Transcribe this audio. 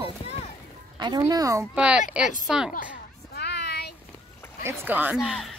I don't know, but it sunk. Bye. It's gone.